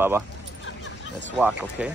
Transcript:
Bubba. Let's walk, okay?